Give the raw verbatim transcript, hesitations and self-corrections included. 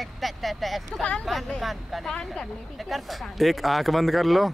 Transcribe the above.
ते ते ते ऐसे कान तो कान कर ले, कान कान कान ऐसे कर कान कर ले, ठीक है, ते कर तो। एक कान सही। आंख बंद कर लो।